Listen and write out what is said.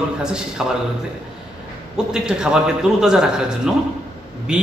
খাচ্ছে, সেই খাবারগুলোতে প্রত্যেকটা খাবারকে তরতাজা রাখার জন্য।